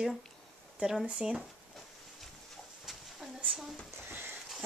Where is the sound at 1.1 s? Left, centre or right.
Centre.